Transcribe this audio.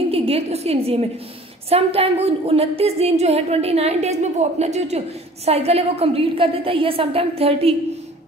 के गिर्द उसकी एनजीएम है। सम टाइम वो 29 दिन जो है, 29 डेज में वो अपना जो साइकिल है वो कंप्लीट कर देता है, या सम टाइम 30।